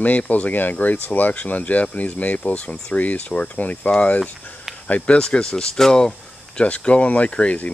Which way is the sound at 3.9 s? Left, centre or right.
Centre.